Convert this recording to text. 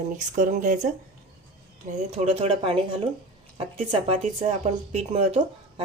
Mix करून घ्यायचं आणि थोडं थोडं पाणी घालून अगदी चपातीचं आपण पीठ मळतो.